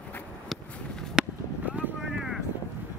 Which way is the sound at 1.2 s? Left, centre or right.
Centre.